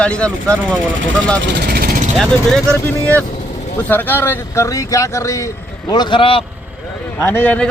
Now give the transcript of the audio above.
गाड़ी का नुकसान हुआ बोला, टोटल लॉस हो गया। यहाँ पे ब्रेकर भी नहीं है। कोई सरकार कर रही, क्या कर रही? रोड खराब, आने जाने का।